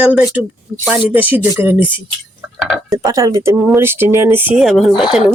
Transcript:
তেল দিয়ে একটু পানি দিয়ে সিদ্ধ করে নিছি। পাটার ভিতরে মরিচটি নিয়ে নিছি, আমি এখন বাইটা নেব।